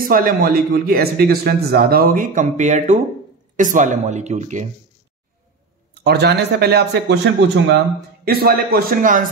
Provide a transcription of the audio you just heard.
इस वाले मॉलिक्यूल की एसिडिक स्ट्रेंथ ज्यादा होगी कंपेयर टू इस वाले मॉलिक्यूल के। और जाने से पहले आपसे क्वेश्चन पूछूंगा, इस वाले क्वेश्चन का आंसर।